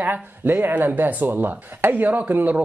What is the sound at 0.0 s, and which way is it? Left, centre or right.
Speech, right.